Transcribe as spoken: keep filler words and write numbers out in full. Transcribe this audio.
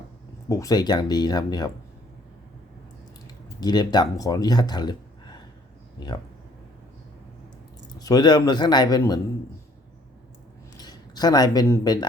ปลุกเสกอย่างดีนะครับนี่ครับ กีเล็บดำขออนุญาตทันเล็บ นี่ครับ สวยเดิมเลยข้างในเป็นเหมือน ข้างในเป็นเป็น